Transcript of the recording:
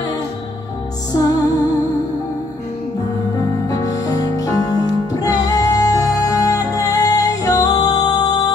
Sano chi prende.